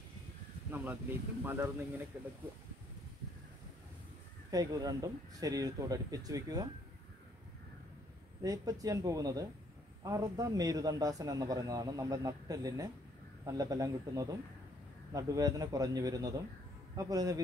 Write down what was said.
നമ്മളതിലേക്ക് മലർന്നിങ്ങനെ കിടക്കുക. കൈകൾ രണ്ടും ശരീരത്തോട് അടുപ്പിച്ച് വയ്ക്കുക. ഇപ്പം ചെയ്യാൻ പോകുന്നത് അർദ്ധ മേരുദണ്ഡാസനം എന്ന് പറയുന്നതാണ്. നമ്മുടെ നട്ടെല്ലിന് നല്ല ബലം കിട്ടുന്നതും നടുവേദന കുറഞ്ഞു വരുന്നതും അതുപോലെ തന്നെ.